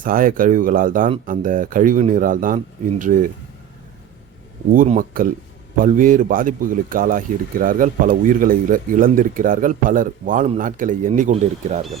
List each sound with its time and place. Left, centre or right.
0.0 s speech: right
4.7 s speech: right